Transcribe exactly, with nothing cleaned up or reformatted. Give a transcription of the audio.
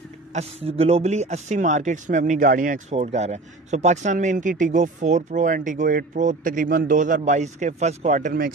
Globally अस्सी markets में अपनी गाड़ियां एक्सपोर्ट कर रहे हैं। सो, Pakistan में इनकी Tiggo four Pro and Tiggo eight Pro तकरीबन दो हज़ार बाईस के फर्स्ट क्वार्टर में।